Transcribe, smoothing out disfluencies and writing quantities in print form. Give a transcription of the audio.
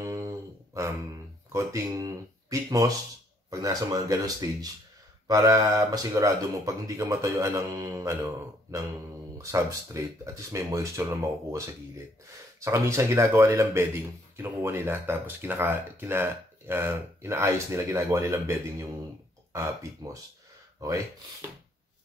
Konting peat moss pag nasa mga ganong stage para masigurado mo pag hindi ka matuyuan ng substrate, at least may moisture na makukuha sa gilid. Saka minsan ginagawa nilang bedding, kinukuha nila tapos inaayos nila, ginagawa nilang bedding yung peat moss. Okay?